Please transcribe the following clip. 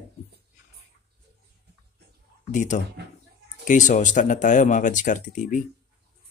Dito. Okay, so start na tayo mga Kadiskarte TV.